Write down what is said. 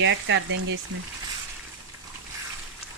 Add कर देंगे इसमें।